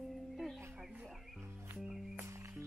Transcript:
Leeta kalya.